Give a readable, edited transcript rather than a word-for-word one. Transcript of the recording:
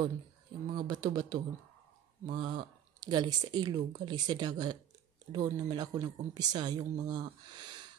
Yung mga bato-bato, mga galing sa ilog, galing sa dagat. Doon naman ako nag-umpisa yung mga.